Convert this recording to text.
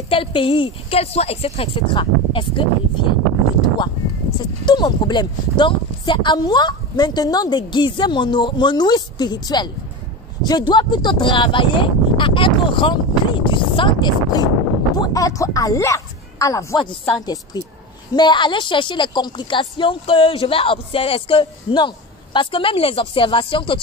Tel pays, qu'elle soit, etc., etc. Est-ce qu'elle vient de toi? C'est tout mon problème. Donc, c'est à moi maintenant d'aiguiser mon ouïe spirituel. Je dois plutôt travailler à être rempli du Saint-Esprit pour être alerte à la voix du Saint-Esprit. Mais aller chercher les complications que je vais observer, est-ce que non? Parce que même les observations que tu